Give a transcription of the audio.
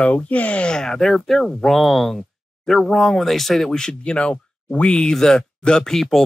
Yeah, they're wrong. They're wrong when they say that we should, you know, we, the people,